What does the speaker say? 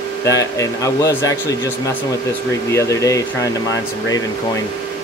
And I was actually just messing with this rig the other day, trying to mine some Ravencoin.